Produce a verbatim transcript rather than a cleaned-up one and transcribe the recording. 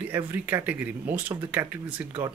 Every category, most of the categories it got.